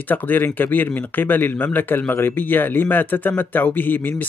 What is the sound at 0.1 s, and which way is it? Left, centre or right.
Speech, left.